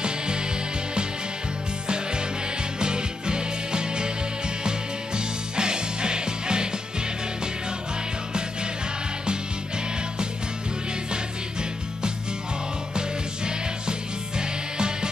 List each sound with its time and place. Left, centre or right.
0.0 s music: right
2.8 s music: right
12.9 s music: right